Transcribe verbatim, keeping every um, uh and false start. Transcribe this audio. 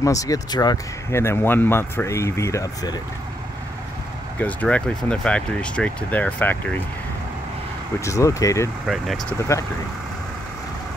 Months to get the truck, and then one month for A E V to upfit it. It goes directly from the factory straight to their factory, which is located right next to the factory.